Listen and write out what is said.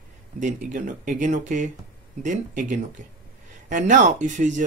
then again OK, then again OK. And now if you